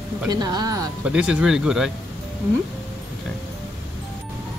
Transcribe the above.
You cannot. But this is really good, right? Mm-hmm. Okay.